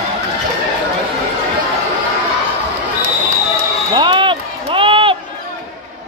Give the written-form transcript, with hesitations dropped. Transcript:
Lob! Lob!